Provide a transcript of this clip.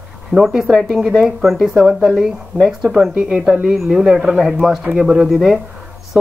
Notice writing ಇದೆ 27ರಲ್ಲಿ. Next 28ಅಲ್ಲಿ leave ಲೆಟರ್ನ head ಮಾಸ್ಟರ್ಗೆ ಬರೆಯೋದಿದೆ. So.